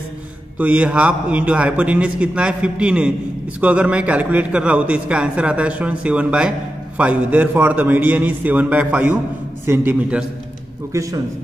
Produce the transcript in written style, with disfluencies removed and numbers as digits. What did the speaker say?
तो ये half into hypotenuse कितना है, 15 है। इसको अगर मैं कैलकुलेट कर रहा हूँ तो इसका आंसर आता है student 7/5। Therefore the median is 7/5 centimetre. Okay students.